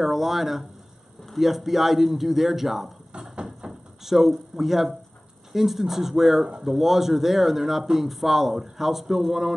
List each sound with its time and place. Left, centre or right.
0.0 s speech: centre
3.6 s door: centre
4.0 s speech: centre